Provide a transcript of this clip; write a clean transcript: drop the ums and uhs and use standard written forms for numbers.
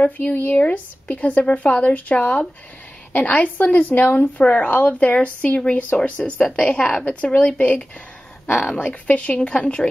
A few years because of her father's job. And Iceland is known for all of their sea resources that they have. It's a really big like fishing country.